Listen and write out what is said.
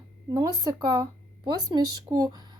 носика, посмішку.